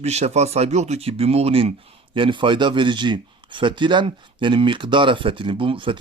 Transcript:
Bir şefaat sahibi yoktu ki bimuğnin yani fayda verici fetilen yani miktara fetilin. Bu fetil.